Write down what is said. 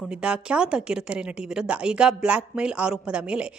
ಕೊಂಡಿದ್ದ ಖ್ಯಾತ ಕಿರುತೆರೆ ನಟಿ ವಿರುದ್ಧ ಈಗ ಬ್ಲಾಕ್ ಮೇಲ್ ಆರೋಪದ ಮೇಲೆ.